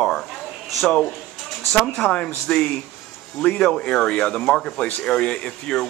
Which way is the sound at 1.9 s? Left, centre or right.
Left.